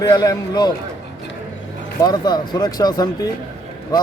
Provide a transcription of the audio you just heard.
కార్యాలయంలో భారత సురక్షా సమితి.